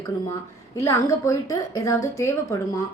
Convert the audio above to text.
எடுக்கணுமா, இல்லை அங்கே போயிட்டு ஏதாவது தேவைப்படுமா?